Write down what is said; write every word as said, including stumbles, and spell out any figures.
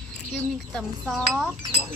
យើងមានខ្ទឹមស។